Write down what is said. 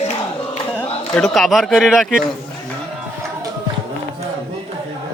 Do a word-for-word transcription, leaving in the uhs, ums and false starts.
একটু কাভার করে রাখি।